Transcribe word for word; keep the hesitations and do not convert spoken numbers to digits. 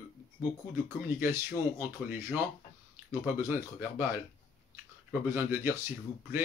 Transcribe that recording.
Beaucoup de communications entre les gens n'ont pas besoin d'être verbales. Je n'ai pas besoin de dire s'il vous plaît.